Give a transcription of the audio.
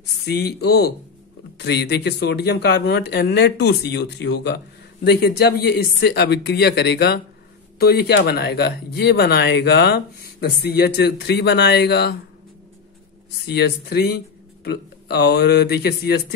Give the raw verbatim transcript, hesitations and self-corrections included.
C O three. देखिए sodium carbonate N A two C O three होगा। देखिए जब ये इससे अभिक्रिया करेगा तो ये क्या बनाएगा, ये बनाएगा C H three बनाएगा, C H three और देखिए C H three.